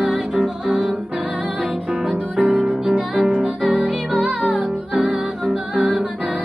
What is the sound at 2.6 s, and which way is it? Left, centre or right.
Music, right.